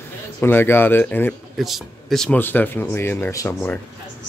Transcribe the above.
when I got it, and it's most definitely in there somewhere.